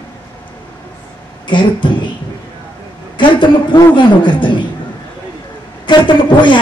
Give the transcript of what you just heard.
കറുത്തമ്മി, കറുത്തമ്മ പോവുകയാണോ? കറുത്തമ്മി, കറുത്തമ്മ പോയാൽ.